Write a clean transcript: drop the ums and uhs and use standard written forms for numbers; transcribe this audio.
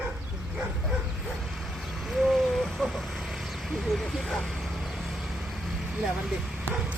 โอ้ นี่แหละวันเด็ก